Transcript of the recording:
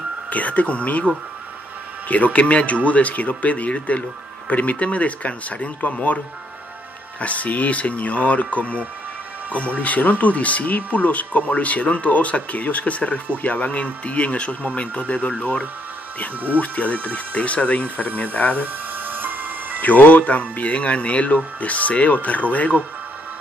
Quédate conmigo. Quiero que me ayudes, quiero pedírtelo. Permíteme descansar en tu amor. Así, Señor, como lo hicieron tus discípulos, como lo hicieron todos aquellos que se refugiaban en ti en esos momentos de dolor, de angustia, de tristeza, de enfermedad. Yo también anhelo, deseo, te ruego.